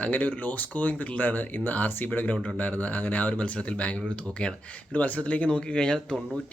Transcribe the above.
അങ്ങനെ ഒരു low scoring ത്രില്ലറാണ് ഇന്ന് RCBയുടെ ഗ്രൗണ്ടിൽ ഉണ്ടായിരുന്നത്. അങ്ങനെ ആ ഒരു മത്സരത്തിൽ ബാംഗ്ലൂർ തോക്കുകയാണ്. ഒരു മത്സരത്തിലേക്ക് നോക്കിക്കഴിഞ്ഞാൽ 90.